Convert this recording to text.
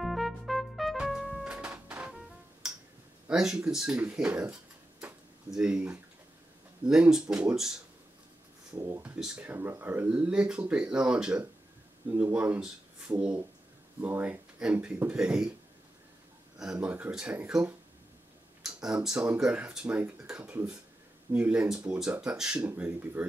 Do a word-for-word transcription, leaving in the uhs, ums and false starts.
As you can see here, the lens boards for this camera are a little bit larger than the ones for my M P P uh, Microtechnical. Um, so I'm going to have to make a couple of new lens boards up. That shouldn't really be very